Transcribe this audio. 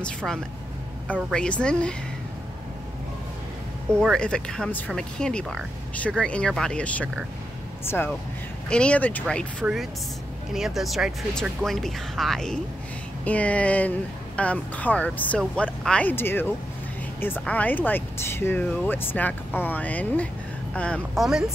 From a raisin or if it comes from a candy bar. Sugar in your body is sugar. So any of the dried fruits, any of those dried fruits are going to be high in carbs. So what I do is I like to snack on almonds.